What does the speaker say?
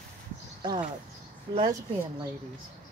Lesbian ladies.